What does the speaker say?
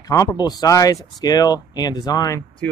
Comparable size, scale, and design to